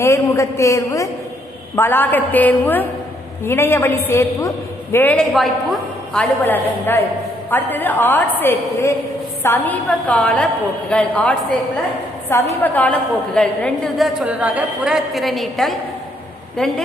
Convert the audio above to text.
நேர்முக தேர்வு, வளாக தேர்வு, இணைய வழி சேர்ப்பு, வேலைவாய்ப்பு அலுவலகங்கள். அடுத்தது ஆட்சேர்ப்பு சமீப கால போக்குகள். ஆட்சேர்ப்புல சமீப கால போக்குகள் ரெண்டு இதாக சொல்றாங்க. புற திறனீட்டல், ரெண்டு.